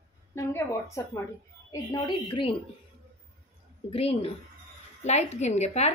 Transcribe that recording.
ನಮಗೆ ವಾಟ್ಸಪ್ ಮಾಡಿ. ಇದು ನೋಡಿ, ಗ್ರೀನ್ ಲೈಟ್ ಗ್ರೀನ್ಗೆ.